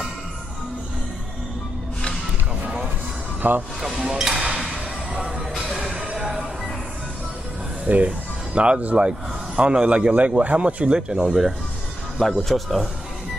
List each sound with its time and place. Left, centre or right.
3.4 s speech: right
3.8 s a sound: centre
5.7 s music: centre
5.9 s a sound: centre
7.8 s a man's voice: right; by 11.5 s centre
12.2 s speech: centre